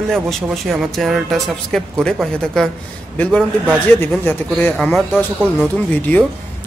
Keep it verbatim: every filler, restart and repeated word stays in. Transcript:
অবশ্যই অবশ্যই আমার চ্যানেলটা সাবস্ক্রাইব করে পাশে থাকা বেল বাটনটি বাজিয়ে দিবেন, যাতে করে আমার দেওয়া সকল নতুন ভিডিও।